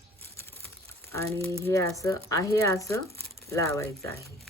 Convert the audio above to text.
आणि हे असं आहे, असं लावायचं आहे.